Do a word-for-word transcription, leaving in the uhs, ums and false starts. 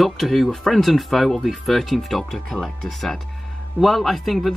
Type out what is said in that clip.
Doctor Who, Friends and Foe of the thirteenth Doctor Collector's Set. Well, I think that